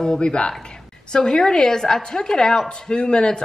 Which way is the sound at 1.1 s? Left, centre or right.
Left.